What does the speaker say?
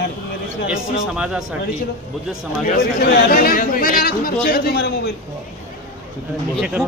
SC समाजासाठी, बुद्ध समाजासाठी एक खूप.